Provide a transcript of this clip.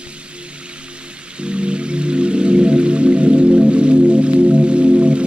(no speech)